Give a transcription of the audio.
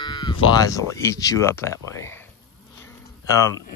Flies will eat you up that way.